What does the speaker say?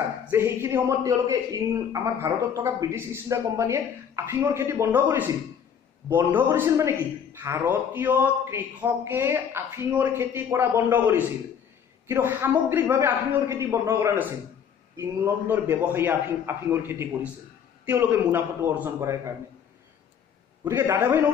যে সেইখিনি সময়ত তেওঁলোকে আমাৰ ভাৰতত থকা ব্ৰিটিছ ইষ্ট ইণ্ডিয়া কোম্পানীয়ে আফিঙৰ খেতি বন্ধ কৰিছিল। বন্ধ কৰিছিল মানে কি, ভাৰতীয় কৃষকে আফিঙৰ খেতি কৰা বন্ধ কৰিছিল, কিন্তু সামগ্ৰিকভাৱে আফিঙৰ খেতি বন্ধ কৰা নাছিল। ইংলেণ্ডৰ ব্যৱসায়ীয়ে আফিঙৰ খেতি কৰিছিল তেওঁলোকে মুনাফাটো অৰ্জন কৰাৰ কাৰণে। গতিকে দাদাভাই।